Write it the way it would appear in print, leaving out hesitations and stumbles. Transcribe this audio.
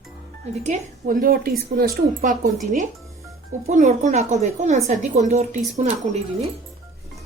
ಇದಕ್ಕೆ 1.5 ಟೀ ಸ್ಪೂನಷ್ಟು ಉಪ್ಪು ಹಾಕ್ಕೊತೀನಿ. ಉಪ್ಪು ನೋಡ್ಕೊಂಡು ಹಾಕೋಬೇಕು. ನಾನು ಸದ್ಯಕ್ಕೆ 1.5 ಟೀ ಸ್ಪೂನ್ ಹಾಕ್ಕೊಂಡಿದ್ದೀನಿ.